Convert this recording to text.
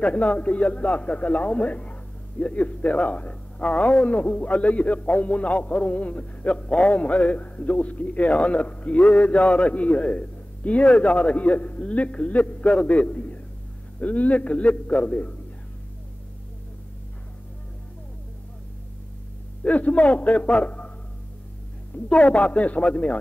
कहना कि ये अल्लाह का कलाम है, ये इफ्तिरा है। आउनहु अलैहि कौमुन आखरून, एक कौम है जो उसकी इआनत किए जा रही है, किए जा रही है, लिख लिख कर देती है, लिख लिख कर देती है। इस मौके पर दो बातें समझ में आई।